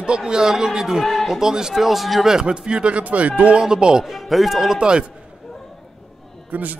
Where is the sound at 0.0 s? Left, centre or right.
Right.